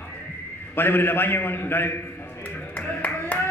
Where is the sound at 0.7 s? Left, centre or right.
Left.